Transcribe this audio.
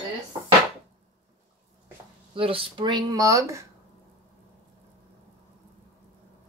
This little spring mug.